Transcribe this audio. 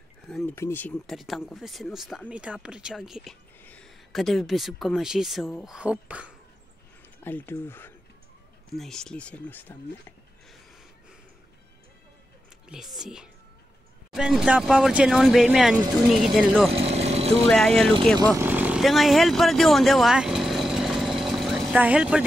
ཨ་ནི་ཕི་ནི་ཤིང་ད་རིས་བཏང་དགོ་པས་ཟེར་མནོ་བསམ་བཏང་མི་ད་པར་ཆག་གི། ག་དེ་སྦེ་འབད་ཚུགསཔ་ག་མ་ཤེས། So hope I'll do nicely ཟེར་མནོ་བསམ་བཏང་མས། Let's see. པེན་ད་པ་ཝར་ཅེན་ཨོན་འབད་མི་ཨ་ནི་བཏུ་ནི་གི་དོན་ལུ་བཏུ་སྦེ་ཨ་ཡ་ལུ་བཀལ་དགོ། ཏེ་ང་ཧེལ་པར་འདི་འོང་དེ་བ། ད་ཧེལ་པར་འདི་